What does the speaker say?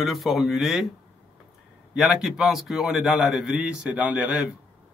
Le formuler. Il y en a qui pensent qu'on est dans la rêverie, c'est dans les rêves.